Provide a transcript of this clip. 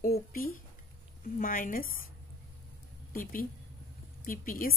OP minus TP, PP is